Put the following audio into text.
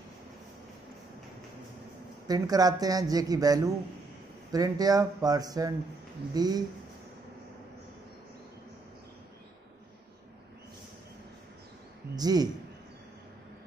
Print कराते हैं जे की value, print %d G।